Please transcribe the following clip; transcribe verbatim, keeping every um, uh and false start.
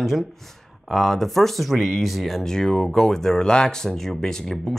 Engine. Uh, the first is really easy, and you go with the relax and you basically boost.